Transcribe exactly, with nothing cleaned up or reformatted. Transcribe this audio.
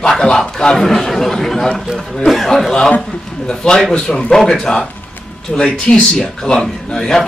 Bacalao, codfish, for those of you not uh, familiar with bacalao. And the flight was from Bogota to Leticia, Colombia. Now you have to